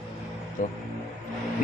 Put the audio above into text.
Ito.